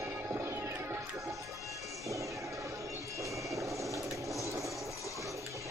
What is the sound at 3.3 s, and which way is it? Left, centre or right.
Vehicle, right.